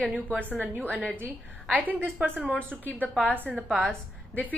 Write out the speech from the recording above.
A new person, a new energy. I think this person wants to keep the past in the past. They feel